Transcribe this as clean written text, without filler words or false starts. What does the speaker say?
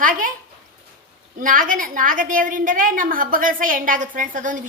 ಹಾಗೆ ನಾಗದೇವರಿಂದವೇ ನಮ್ಮ ಹಬ್ಬಗಳು ಸಹ ಎಂಡಾಗುತ್ತೆ ಫ್ರೆಂಡ್ಸ್. ಅದೊಂದು.